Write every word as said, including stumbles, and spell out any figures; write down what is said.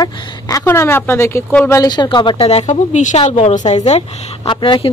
এখন আমি আপনাদেরকে কোলবালিশের কভারটা দেখাবো, বিশাল বড় সাইজের। আপনারা কিন্তু।